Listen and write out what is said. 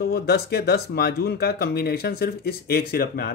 तो वो 10 के 10 माजून का कम्बिनेशन सिर्फ इस एक सिरप में आ रहा है।